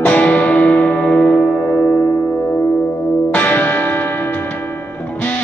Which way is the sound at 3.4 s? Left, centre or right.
Left.